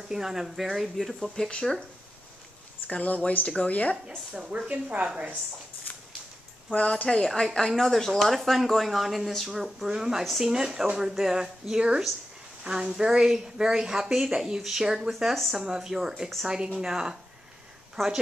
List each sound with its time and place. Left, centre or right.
0.1 s a woman's voice: centre
1.5 s speech: centre
2.9 s speech: left
4.4 s a woman's voice: centre
5.9 s a sound: left
6.7 s speech: left
7.1 s speech: centre
10.2 s speech: centre
10.5 s a woman's voice: centre
18.0 s speech: centre